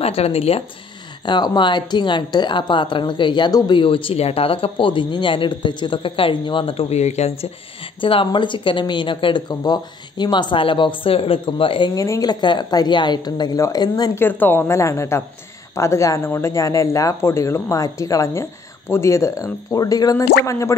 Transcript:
മാറ്റണമെന്നില്ല, മാറ്റി ഇങ്ങോട്ട് ആ പാത്രങ്ങൾ കഴുകി അത് ഉപയോഗിച്ചില്ല കേട്ടോ. അതൊക്കെ പൊതിഞ്ഞ് ഞാൻ എടുത്ത് വെച്ച് ഇതൊക്കെ കഴിഞ്ഞ് വന്നിട്ട് ഉപയോഗിക്കാമെന്ന് വെച്ചാൽ നമ്മൾ ചിക്കനും മീനൊക്കെ എടുക്കുമ്പോൾ ഈ മസാല ബോക്സ് എടുക്കുമ്പോൾ എങ്ങനെയെങ്കിലൊക്കെ തരിയായിട്ടുണ്ടെങ്കിലോ എന്ന് എനിക്കൊരു തോന്നലാണ് കേട്ടോ. അപ്പം അത് കാരണം കൊണ്ട് ഞാൻ എല്ലാ പൊടികളും മാറ്റി കളഞ്ഞ് പുതിയത്, പൊടികളെന്ന് വെച്ചാൽ മഞ്ഞപ്പൊടി.